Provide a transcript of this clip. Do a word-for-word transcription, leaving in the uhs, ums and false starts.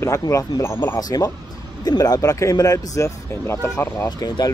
بن عكنون راه في الملعب من العاصمة، دير الملعب، راه كاين ملاعب بزاف، كاين ملعب تاع الحراش، كاين تاع.